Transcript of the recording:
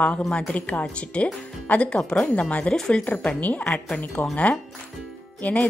பாகு மாதிரி காய்ச்சிட்டு அதுக்கப்புறம் இந்த மாதிரி ஃபில்டர் பண்ணி ஆட் பண்ணிக்கோங்க. ஏன்னா